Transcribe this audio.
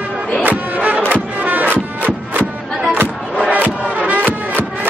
また。